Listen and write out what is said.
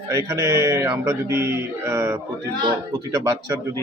এখানে আমরা যদি প্রতিটা বাচ্চার যদি